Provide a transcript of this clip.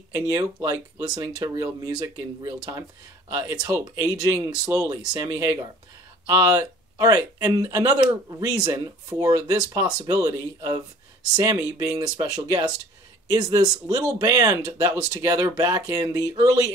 and you, like listening to real music in real time. It's Hope, Aging Slowly, Sammy Hagar. All right, and another reason for this possibility of Sammy being the special guest is this little band that was together back in the early